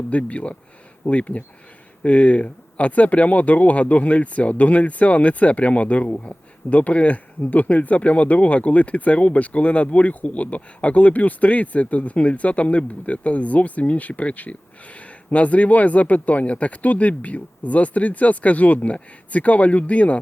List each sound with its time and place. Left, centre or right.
0.1 s speech: left